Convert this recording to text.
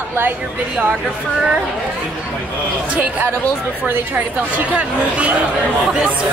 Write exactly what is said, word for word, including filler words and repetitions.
Let your videographer take edibles before they try to film. She kept moving this.